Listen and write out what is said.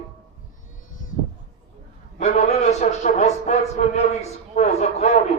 Ми молилися, щоб Господь звільнив їх з оковів.